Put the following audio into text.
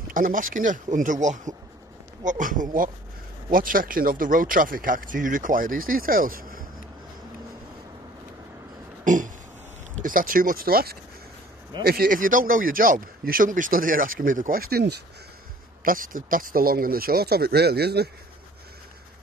And I'm asking you, under what section of the Road Traffic Act do you require these details? Is that too much to ask? No. If you don't know your job, you shouldn't be stood here asking me the questions. That's the long and the short of it, really, isn't it?